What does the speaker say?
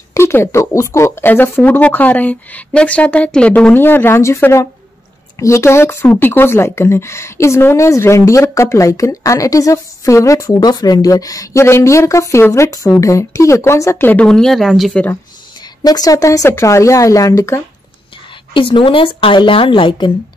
ठीक है, तो उसको as a food वो खा रहे हैं। नेक्स्ट आता है क्लेडोनिया रैंजिफेरा। ये क्या है, एक फ्रूटिकोज लाइकन है, is known as reindeer cup lichen and it is a favourite food of reindeer. ये रेंडियर का फेवरेट फूड है, ठीक है, कौन सा, क्लेडोनिया रैंजिफेरा। नेक्स्ट आता है Cetraria islandica, is known as island lichen.